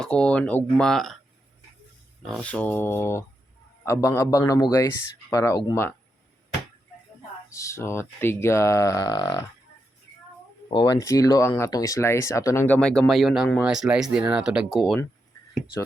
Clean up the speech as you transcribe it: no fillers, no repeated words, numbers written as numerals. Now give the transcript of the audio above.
Kon ugma, no? So abang-abang na mo guys para ugma. So tiga 1 kilo ang atong slice. Ato nang gamay-gamayon ang mga slice, di na nato dagkuon. So.